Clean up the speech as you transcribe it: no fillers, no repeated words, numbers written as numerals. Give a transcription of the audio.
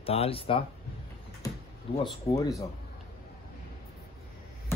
Detalhes, tá? Duas cores, ó.